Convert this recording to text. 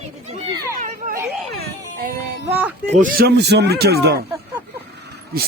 Bu bizim Erva değil mi? Evet. Koşacağım mı son bir kez daha?